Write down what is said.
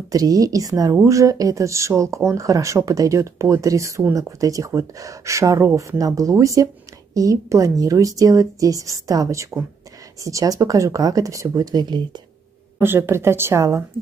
Внутри и снаружи этот шелк, он хорошо подойдет под рисунок вот этих вот шаров на блузе. И планирую сделать здесь вставочку. Сейчас покажу, как это все будет выглядеть. Уже притачала.